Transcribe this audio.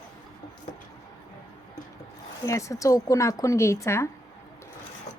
हे असं चौकोन आखून घ्यायचा.